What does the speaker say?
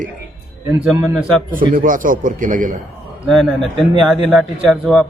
त्यांचं म्हणणं साफ चुकीचं आहे. सौम्यबळाचा वापर केला गेला. नाही नाही नाही, त्यांनी आधी लाठीचार्ज.